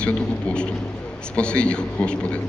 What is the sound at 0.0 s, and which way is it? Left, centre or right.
A man's voice, centre.